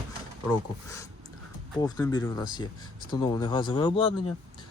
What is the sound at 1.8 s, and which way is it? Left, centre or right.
Speech, centre.